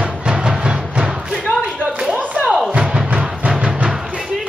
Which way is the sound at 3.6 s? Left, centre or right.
Right.